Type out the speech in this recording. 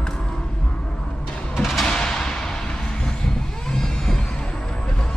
(no speech)